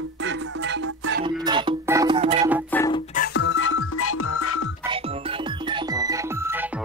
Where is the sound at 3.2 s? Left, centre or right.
Left.